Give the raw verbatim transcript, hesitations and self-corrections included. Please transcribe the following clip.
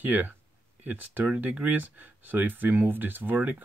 Here it's thirty degrees, so if we move this vertical